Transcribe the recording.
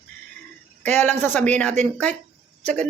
Kaya lang sasabihin natin, kahit sagad.